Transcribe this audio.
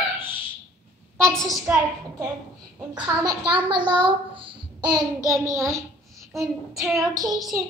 That subscribe button and comment down below and give me a and turn notification.